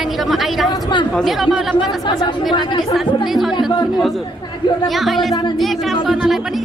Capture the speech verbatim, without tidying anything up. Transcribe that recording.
यहाँनिर म आइरहेको छु। मेरो बाउलाई पचास वर्ष उमेरमा विदेश जानु कुनै जरुरत थिएन। यहाँ अहिले जे काम गर्नलाई पनि।